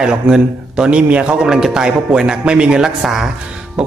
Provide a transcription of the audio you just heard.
หรอกเงิน ตอนนี้เมียเขากำลังจะตายเพราะป่วยหนักไม่มีเงินรักษาบาง